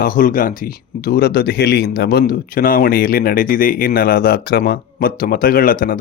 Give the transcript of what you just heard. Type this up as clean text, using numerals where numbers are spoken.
ರಾಹುಲ್ ಗಾಂಧಿ ದೂರದ ದೆಹಲಿಯಿಂದ ಬಂದು ಚುನಾವಣೆಯಲ್ಲಿ ನಡೆದಿದೆ ಎನ್ನಲಾದ ಅಕ್ರಮ ಮತ್ತು ಮತಗಳ್ಳತನದ.